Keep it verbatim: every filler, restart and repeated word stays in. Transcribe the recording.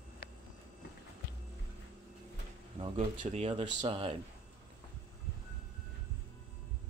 And I'll go to the other side.